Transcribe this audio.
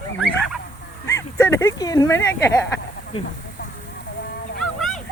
จะได้กินไหมเนี่ยแก